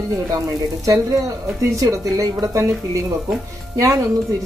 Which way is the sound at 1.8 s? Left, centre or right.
Right.